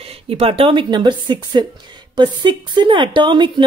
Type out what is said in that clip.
இப்போ atomic number 6. இப்போ 6ன்னு atomic.